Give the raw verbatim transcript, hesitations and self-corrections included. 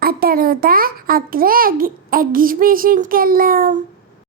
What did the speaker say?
ఆ తర్వాత అక్కడే ఎగ్జిబిషన్కి వెళ్ళాం.